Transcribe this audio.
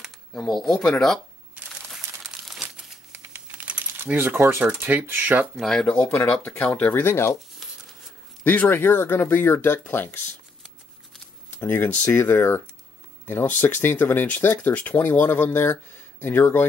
And we'll open it up. These, of course, are taped shut, and I had to open it up to count everything out. These right here are going to be your deck planks. And you can see they're, 16th of an inch thick. There's 21 of them there, and you're going